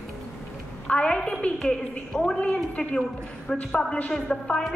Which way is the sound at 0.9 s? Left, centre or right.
Centre.